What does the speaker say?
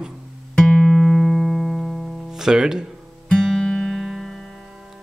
Third.